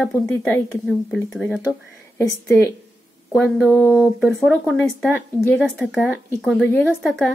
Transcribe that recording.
La puntita, ahí que tiene un pelito de gato, cuando perforo con esta, llega hasta acá, y cuando llega hasta acá,